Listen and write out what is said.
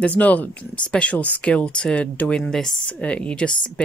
There's no special skill to doing this. You just